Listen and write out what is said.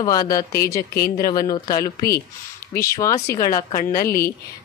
ತೇಜ ಕೇಂದ್ರವನ್ನು ತಲುಪಿ ವಿಶ್ವಾಸಿಗಳ ಕಣ್ಣಲ್ಲಿ.